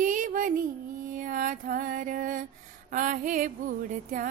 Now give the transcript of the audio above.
जीवनी आधार आहे बुडत्या.